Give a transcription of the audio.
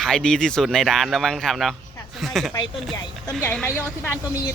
ขายดีที่สุดในร้านแล้วมั้งครับเนาะ ค่ะส่วนมากจะไปต้นใหญ่ ต้นใหญ่ไม้ย่อที่บ้านก็มี